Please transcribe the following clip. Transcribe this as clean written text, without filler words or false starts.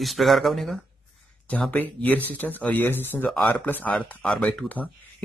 इस प्रकार का बनेगा, जहां पे ये रेसिस्टेंस और ये resistance R plus R R by 2 था।